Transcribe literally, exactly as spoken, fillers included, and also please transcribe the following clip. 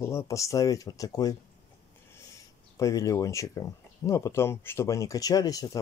Была поставить вот такой павильончиком. Ну, а потом, чтобы они качались, это.